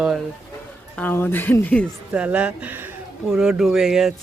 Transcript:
আমাদের নিচতলা পুরো ডুবে গেছে।